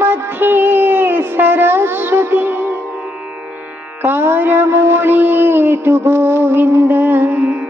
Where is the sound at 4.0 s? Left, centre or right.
Right.